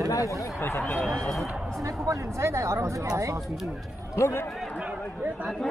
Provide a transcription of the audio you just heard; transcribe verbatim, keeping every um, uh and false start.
पैसा। कुपन लिन्छ है दाइ, हराउँछ कि है।